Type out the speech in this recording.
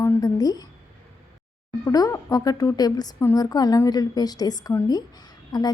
బాగుంటుంది. ఇప్పుడు ఒక 2 టేబుల్ స్పూన్ వరకు అల్లం వెల్లుల్లి పేస్ట్ వేసుకోండి. అలాగే.